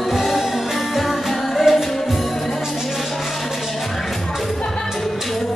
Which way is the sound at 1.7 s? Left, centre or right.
Centre.